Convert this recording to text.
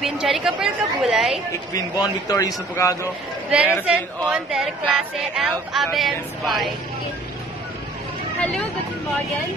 Bin Jenica Pearl Cabulay. Ich bin Bon Victor Supagado. Wir sind von der Klasse 11 ABM2. Hallo, guten Morgen.